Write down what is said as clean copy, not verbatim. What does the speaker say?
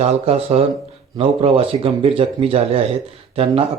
चालकासह 9 प्रवासी गंभीर जखमी झाले आहेत. त्यांना.